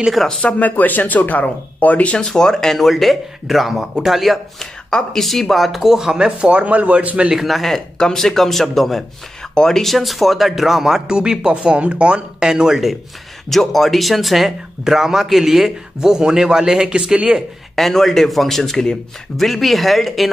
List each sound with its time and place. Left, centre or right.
0.1 s a man's voice: centre
0.4 s speech: left
2.1 s a man's voice: centre
4.6 s speech: centre; by 7.3 s right
7.3 s a man's voice: centre
13.5 s speech: centre
17.7 s a man's voice: centre